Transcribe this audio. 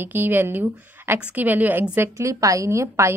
की value, x की value exactly pi नहीं है, पाई।